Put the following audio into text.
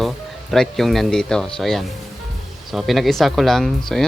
Right yung nandito. So ayan. So pinag-isa ko lang. So ayan.